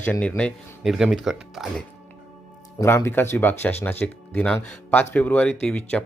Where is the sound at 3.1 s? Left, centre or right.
Left.